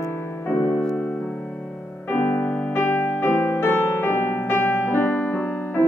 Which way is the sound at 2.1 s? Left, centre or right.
Left.